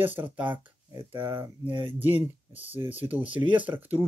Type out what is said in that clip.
Так, это день Святого Сильвестра, который